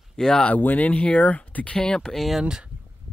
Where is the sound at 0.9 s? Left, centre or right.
Left.